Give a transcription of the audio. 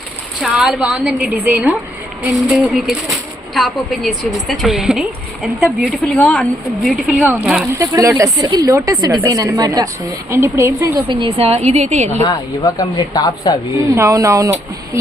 చాలా బాగుందండి design. And మీకు టాప్ ఓపెన్ చేసి చూపిస్తా చూడండి, ఎంత బ్యూటిఫుల్ గా ఉందో. అంతా కూడా మనకి లోటస్ డిజైన్ అన్నమాట. అండ్ ఇప్పుడు ఏం సైజ్ ఓపెన్ చేసా? ఇది అయితే ఎల్లు. యువ కంపెనీ టాప్స్ అవి. అవునవును.